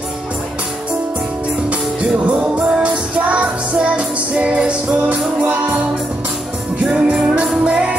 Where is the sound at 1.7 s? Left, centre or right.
Right.